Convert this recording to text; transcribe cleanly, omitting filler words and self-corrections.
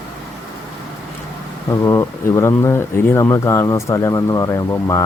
അപ്പോൾ ഇവിടെ നിന്ന് ഇനി നമ്മൾ കാണുന്ന സ്ഥലമെന്ന് പറയുമ്പോൾ.